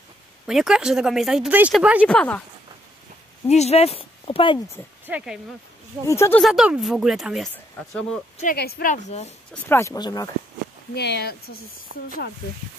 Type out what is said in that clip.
Bo nie kojarzę tego miejsca i tutaj jeszcze bardziej pada niż we Opalenicy. Czekaj, bo... I co to za dom w ogóle tam jest? A czemu? Czekaj, sprawdzę. Sprawdź może, Mrok. Nie, to są żarty.